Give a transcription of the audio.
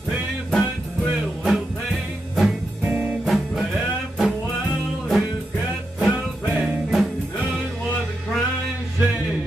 Seems such a sweet little thing, but after a while it got so bad, you know it was a crying shame.